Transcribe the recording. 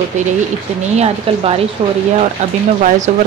होती रही। इतनी आजकल बारिश हो रही है और अभी मैं वॉइस ओवर।